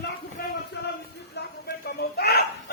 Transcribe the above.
लाख रुपये वर्षाला, 20-20 लाख रुपये कमवतात.